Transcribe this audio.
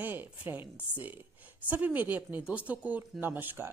Friends, सभी मेरे अपने दोस्तों को नमस्कार।